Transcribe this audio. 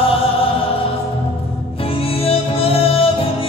Ia.